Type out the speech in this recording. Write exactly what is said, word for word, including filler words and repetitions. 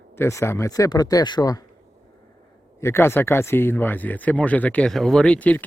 Те саме. Це про те, що яка з акації інвазія. Це може таке говорити тільки.